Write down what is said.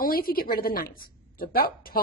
Only if you get rid of the nines. It's about time.